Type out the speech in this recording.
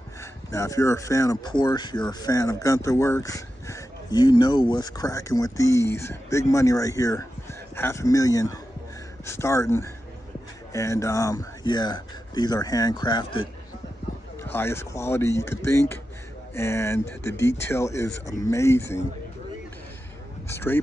Now, if you're a fan of Porsche, you're a fan of Guntherwerks, you know what's cracking with these. Big money right here, 500,000 starting. And yeah, these are handcrafted, highest quality you could think, and the detail is amazing. Straight.